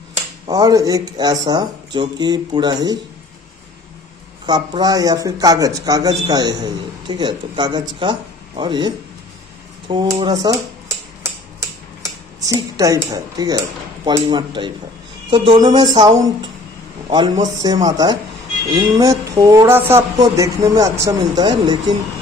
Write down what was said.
और एक ऐसा जो कि पूरा ही कपड़ा या फिर कागज का ये है ये, ठीक है। तो कागज का, और ये थोड़ा सा सीक टाइप है, ठीक है, पॉलीमर टाइप है। तो दोनों में sound almost same आता है। इनमें थोड़ा सा आपको देखने में अच्छा मिलता है, लेकिन